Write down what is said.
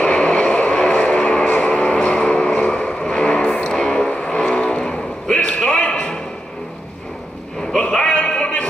This night, the land will be